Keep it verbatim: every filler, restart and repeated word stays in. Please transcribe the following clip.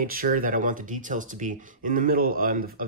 Made sure that I want the details to be in the middle of the, of